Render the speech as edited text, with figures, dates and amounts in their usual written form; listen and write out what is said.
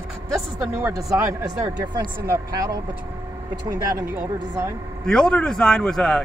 This is the newer design. Is there a difference in the paddle between that and the older design? The older design was a